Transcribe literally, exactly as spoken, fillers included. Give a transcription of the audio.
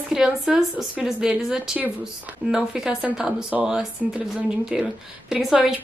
As crianças, os filhos deles ativos, não ficar sentado só assistindo televisão o dia inteiro. Principalmente.